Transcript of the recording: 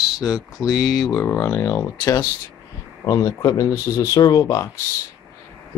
Basically, we're running all the tests on the equipment. This is a servo box.